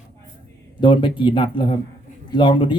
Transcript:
โดนไปกี่นัดแล้วครับ ลองดูดิ